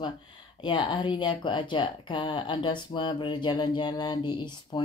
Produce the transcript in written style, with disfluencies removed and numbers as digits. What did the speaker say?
Ya, hari ini aku ajak ke anda semua berjalan-jalan di East Point.